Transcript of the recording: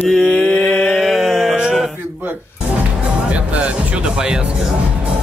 Пошел фидбэк. Это чудо-поездка.